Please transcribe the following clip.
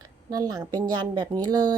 ด้านหลังเป็นยันแบบนี้เลย